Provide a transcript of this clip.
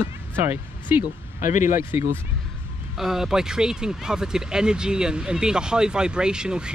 Sorry, seagull. I really like seagulls. By creating positive energy and being a high vibrational